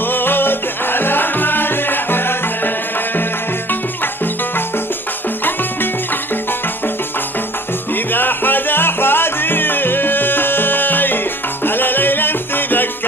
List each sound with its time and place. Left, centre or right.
0.1 s music: left
7.9 s music: left